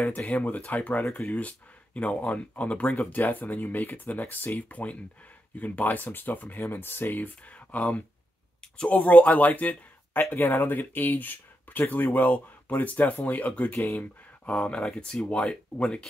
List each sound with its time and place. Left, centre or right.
0.0 s speech: left
7.5 s speech: left